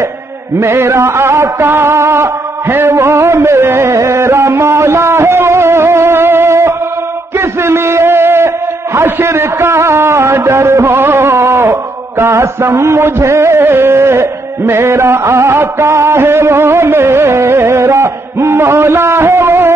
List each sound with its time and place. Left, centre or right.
0.6 s music: right
2.7 s a sound: right
12.2 s music: right